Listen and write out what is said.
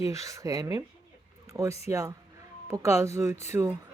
Ж схемі. Ось я показую цю.